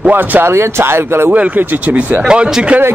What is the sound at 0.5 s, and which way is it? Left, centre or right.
Speech, right.